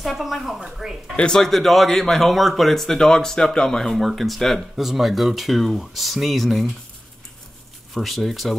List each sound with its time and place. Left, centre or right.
0.0 s speech: centre
1.1 s speech: centre
1.4 s speech: centre
7.9 s speech: centre